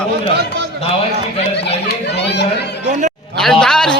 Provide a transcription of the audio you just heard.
2 run. धावांची गरज नाहीये, 2 रन. अरे.